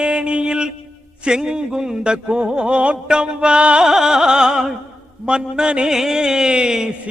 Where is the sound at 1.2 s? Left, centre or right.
Centre.